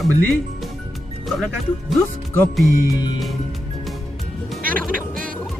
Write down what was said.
Beli kat belakang tu ZUS Kopi.